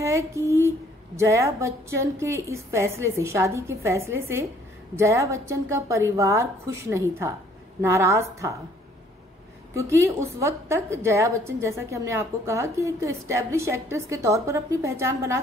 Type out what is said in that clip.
है कि जया बच्चन के इस फैसले से, शादी के फैसले से जया बच्चन का परिवार खुश नहीं था, नाराज था, क्योंकि उस वक्त तक जया बच्चन, जैसा कि हमने आपको कहा कि एक एस्टेब्लिश एक्ट्रेस के तौर पर अपनी पहचान बना